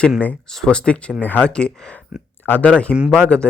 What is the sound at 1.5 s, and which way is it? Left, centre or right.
Speech, centre.